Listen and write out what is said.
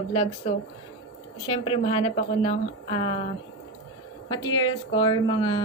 Vlog. So, syempre mahanap ako ng materials ko or mga